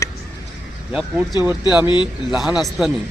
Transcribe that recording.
या पोर्टच्या वरती आम्ही लहान असताना.